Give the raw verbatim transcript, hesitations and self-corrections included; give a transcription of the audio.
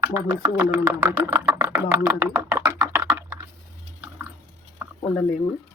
Bubbles ఉండలు ఉండకపోతే బాగుంటుంది. ఉండలేవు.